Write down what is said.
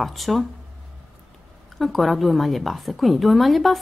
Faccio ancora 2 maglie basse, quindi 2 maglie basse.